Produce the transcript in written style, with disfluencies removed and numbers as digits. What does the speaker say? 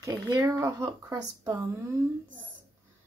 Okay, here are our hot cross buns.